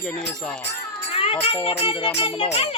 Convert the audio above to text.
గణేశ. కొప్పవరం గ్రామంలో.